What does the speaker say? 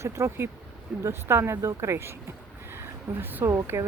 Ще трохи достане до криші. Високе.